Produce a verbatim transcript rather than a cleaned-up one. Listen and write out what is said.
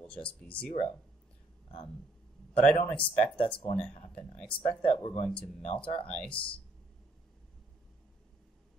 Will just be zero. Um, but I don't expect that's going to happen. I expect that we're going to melt our ice.